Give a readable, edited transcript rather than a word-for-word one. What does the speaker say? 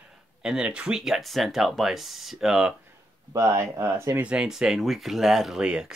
And then a tweet got sent out by Sami Zayn saying, "We gladly